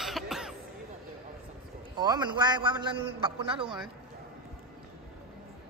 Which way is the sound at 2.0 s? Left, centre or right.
Centre.